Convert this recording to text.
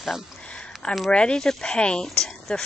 Them. I'm ready to paint the